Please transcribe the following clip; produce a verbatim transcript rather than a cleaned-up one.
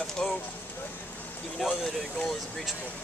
Have hope, you know that a goal is reachable.